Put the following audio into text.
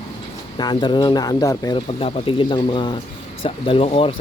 Naandar na lang naandar, pero pag napatigil ng mga 2 oras.